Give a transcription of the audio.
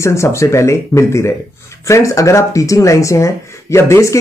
सबसे पहले मिलती रहे। फ्रेंड्स, अगर आप टीचिंग लाइन से हैं या देश के